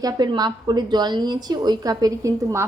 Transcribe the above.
কাপের মাপ করে জল নিয়েছি, ওই কাপেরই কিন্তু মাপ।